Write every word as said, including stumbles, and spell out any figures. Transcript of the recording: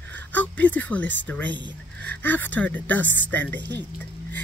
How beautiful is the rain after the dust and the heat.